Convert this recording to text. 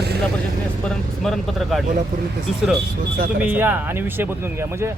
जिल्हा परिषदने स्मरणपत्र काढलं. दुसरं, तुम्ही या आणि विषय बदलून घ्या, म्हणजे.